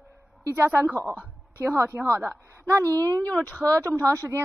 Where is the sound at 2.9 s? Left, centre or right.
Right.